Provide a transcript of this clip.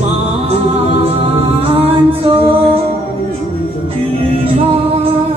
萬眾。